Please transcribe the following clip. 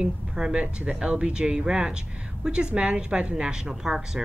Permit to the LBJ Ranch, which is managed by the National Park Service.